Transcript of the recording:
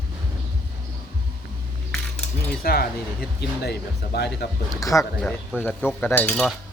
มีวีซ่านี่เฮ็ดกินได้แบบสบายเด้อครับ เปิดกระจก คัก ก็ได้เด้ เปิดกระจกก็ได้แม่นบ่